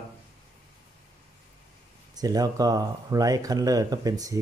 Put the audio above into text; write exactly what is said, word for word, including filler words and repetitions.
เสร็จแล้วก็ Light Color ก็เป็นสี